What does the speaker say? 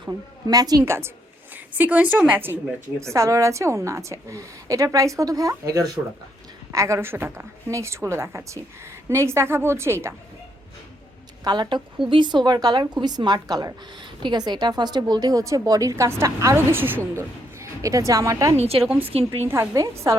Matching কাজ, সিকোয়েন্সটাও matching. Matching এ থাকবে। সালোয়ার আছে, ওড়না আছে। এটার প্রাইস কত ভাইয়া? 1100 টাকা। 1100 টাকা। নেক্সটগুলো দেখাচ্ছি। নেক্সট দেখাবো হচ্ছে এইটা। কালারটা খুবই সোভার কালার, খুবই স্মার্ট কালার, ঠিক আছে? এটা ফার্স্টে বলতে হচ্ছে বডির কাজটা আরও বেশি সুন্দর। এটা জামাটা নিচে এরকম স্কিন প্রিন্ট থাকবে, সালোয়ার।